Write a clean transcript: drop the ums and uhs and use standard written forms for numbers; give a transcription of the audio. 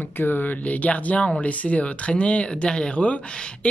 que les gardiens ont laissé traîner derrière eux.